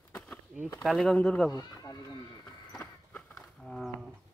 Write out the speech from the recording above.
এই কালীগঞ্জ দুর্গাপুর। কালীগঞ্জ।